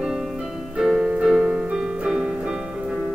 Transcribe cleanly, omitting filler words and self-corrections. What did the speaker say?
(no speech)